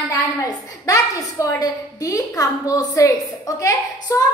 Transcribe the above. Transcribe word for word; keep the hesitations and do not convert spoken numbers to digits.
And animals. That is called decomposers. Okay, so.